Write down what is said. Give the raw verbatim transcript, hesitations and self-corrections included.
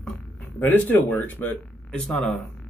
But it still works, but it's not a